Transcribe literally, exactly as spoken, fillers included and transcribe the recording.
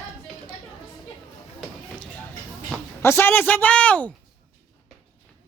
Asan ang sabaw?